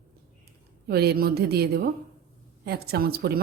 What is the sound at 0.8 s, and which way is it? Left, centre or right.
A woman's voice, right.